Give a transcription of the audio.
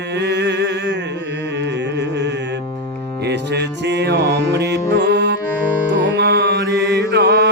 এসেছি অমৃত তোমারে।